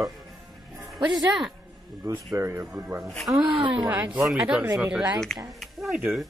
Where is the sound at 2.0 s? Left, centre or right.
Right.